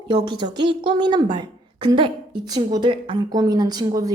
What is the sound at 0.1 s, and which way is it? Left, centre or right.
A woman's voice, centre.